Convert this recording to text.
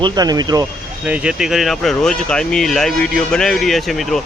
ભૂલતા નહીં મિત્રો, ને જેથી કરીને આપણે રોજ કાયમી લાઈવ વિડીયો બનાવી રહ્યા છીએ મિત્રો.